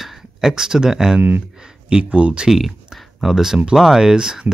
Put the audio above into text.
X to the n equal t. Now this implies